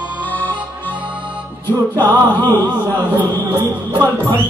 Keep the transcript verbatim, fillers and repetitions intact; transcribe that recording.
झूठा ही सही पल भर।